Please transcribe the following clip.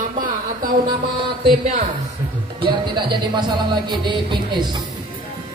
Nama atau nama timnya biar tidak jadi masalah lagi di finish.